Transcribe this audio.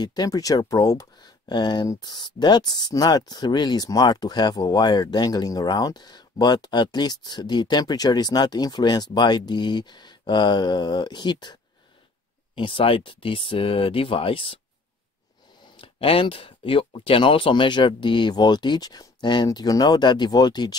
Temperature probe, and that's not really smart to have a wire dangling around, but at least the temperature is not influenced by the heat inside this device. And you can also measure the voltage, and you know that the voltage